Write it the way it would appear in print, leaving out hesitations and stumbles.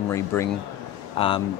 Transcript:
Bring.